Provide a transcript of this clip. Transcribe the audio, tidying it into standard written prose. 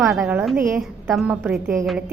ಧನ್ಯವಾದಗಳೊಂದಿಗೆ ತಮ್ಮ ಪ್ರೀತಿಯ ಗೆಳತಿ.